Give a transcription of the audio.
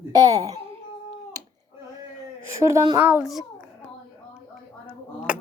Şuradan azıcık.